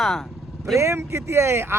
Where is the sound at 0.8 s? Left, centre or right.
Right.